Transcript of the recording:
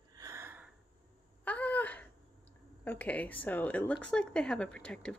Ah! Okay, so it looks like they have a protective